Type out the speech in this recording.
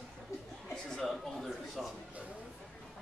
This is an older song, but.